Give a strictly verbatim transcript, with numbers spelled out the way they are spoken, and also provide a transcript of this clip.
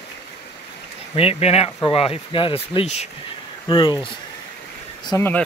We ain't been out for a while. He forgot his leash rules. Someone left.